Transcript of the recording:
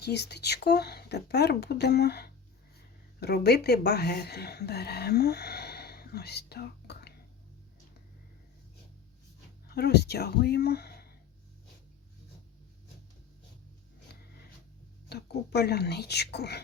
Тістечко, тепер будемо робити багети. Беремо ось так, розтягуємо таку паляничку.